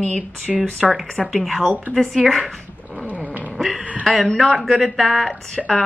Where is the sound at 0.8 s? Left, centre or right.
Centre.